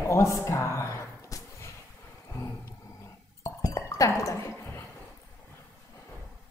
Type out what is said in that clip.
Oscar. Danke, danke.